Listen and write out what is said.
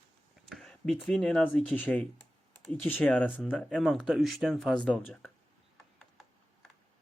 Between en az iki şey arasında. Among da üçten fazla olacak.